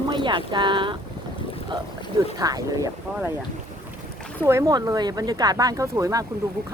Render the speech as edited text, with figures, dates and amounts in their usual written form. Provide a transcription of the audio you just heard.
ไม่อยากจะ หยุดถ่ายเลยอ่ะเพราะอะไรอ่ะ สวยหมดเลยบรรยากาศบ้านเขาสวยมากคุณดูภูเขา